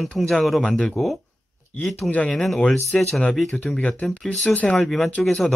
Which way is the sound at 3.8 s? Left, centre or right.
Left.